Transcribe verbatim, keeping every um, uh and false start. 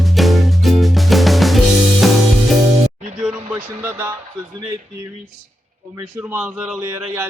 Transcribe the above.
Videonun başında da sözünü ettiğimiz o meşhur manzaralı yere geldik.